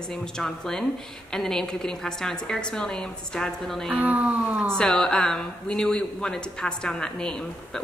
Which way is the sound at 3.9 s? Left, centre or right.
Centre.